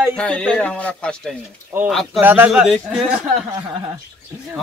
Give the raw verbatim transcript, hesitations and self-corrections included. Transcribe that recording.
हाँ, ये हमारा फर्स्ट टाइम है। आपका वीडियो देख के।